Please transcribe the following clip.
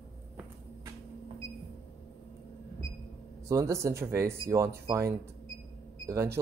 So in this interface, you want to find eventually.